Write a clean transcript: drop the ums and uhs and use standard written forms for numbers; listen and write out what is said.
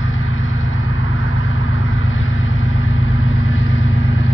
(no speech)